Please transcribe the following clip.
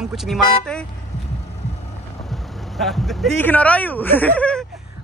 हम कुछ नहीं मानते, दिख ना रहा हूँ।